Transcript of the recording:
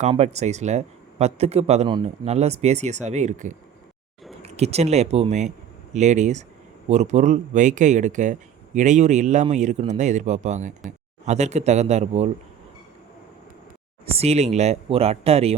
Compact சைஸில் 10க்கு 11 நல்ல ஸ்பேசியஸாகவே இருக்குது. கிச்சனில் எப்போவுமே லேடிஸ் ஒரு பொருள் வைக்க எடுக்க இடையூறு இல்லாமல் இருக்கணும்னு தான் எதிர்பார்ப்பாங்க. அதற்கு தகுந்தாற்போல் சீலிங்கில் ஒரு அட்டாரியும்.